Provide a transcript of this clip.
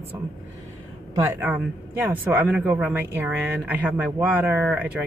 But yeah, so I'm gonna go run my errand. I have my water. I drank.